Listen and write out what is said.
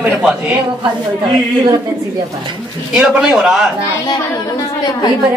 मेरे पास ये वाला पेंसिल ये पर नहीं हो रहा है।